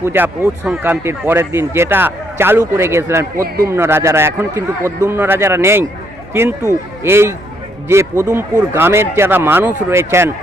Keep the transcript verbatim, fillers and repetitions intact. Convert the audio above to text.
পূজা পৌষ সংক্রান্তির পরের দিন, যেটা চালু করে গিয়েছিলেন প্রদ্যুম্ন রাজারা। এখন কিন্তু প্রদ্যুম্ন রাজারা নেই, কিন্তু এই যে পদুমপুর গ্রামের যারা মানুষ রয়েছেন।